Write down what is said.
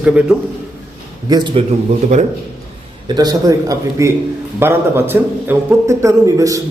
একটা bedroom, guest bedroom বলতে পারেন। এটার সাথে আপনি একটি বারান্দা পাচ্ছেন এবং প্রত্যেকটা রুমই বেশ।